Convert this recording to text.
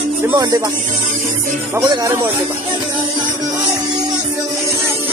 Nĩmondiva. Makũlĩ kana nĩmondiva.